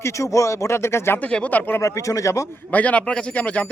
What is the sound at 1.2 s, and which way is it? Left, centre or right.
Speech, left.